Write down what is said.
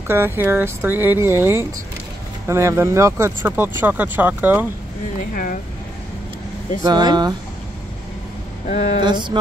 Here is $3.88. And they have the Milka Triple Choco Choco. And they have this one. This.